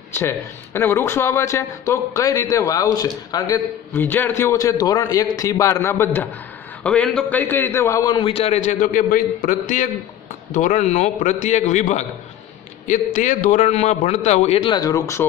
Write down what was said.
છે. અને વૃક્ષ વાવવા છે તો કઈ રીતે વાવશે? કારણ કે વિદ્યાર્થીઓ છે ધોરણ 1થી 12ના બધા. હવે એને તો કઈ કઈ રીતે વાવવાનું વિચારે છે? તો કે ભાઈ, પ્રત્યેક ધોરણનો પ્રત્યેક વિભાગ એ તે ધોરણમાં ભણતા હોય એટલા જ વૃક્ષો.